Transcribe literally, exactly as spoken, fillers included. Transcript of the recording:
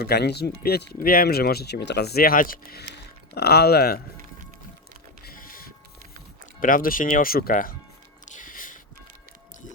Organizm. Wie, wiem, że możecie mnie teraz zjechać, ale prawdy się nie oszuka.